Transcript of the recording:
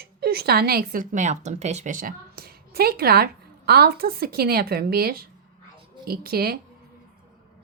3 tane eksiltme yaptım peş peşe. Tekrar 6 sık iğne yapıyorum. 1, 2,